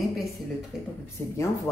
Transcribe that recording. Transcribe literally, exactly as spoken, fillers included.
Épaissir le trait pour que vous puissiez bien voir.